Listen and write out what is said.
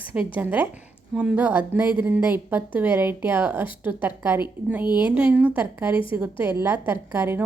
Veg ಅಂದರೆ ಒಂದು 15ರಿಂದ 20 variety ಅಷ್ಟು ತರಕಾರಿ, ಏನೇನು ತರಕಾರಿ ಸಿಗುತ್ತೋ ಎಲ್ಲ ತರಕಾರಿನೂ.